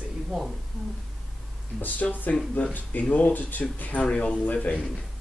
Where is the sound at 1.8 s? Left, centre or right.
Left.